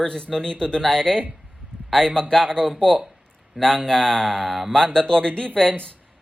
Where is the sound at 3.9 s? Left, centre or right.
Left.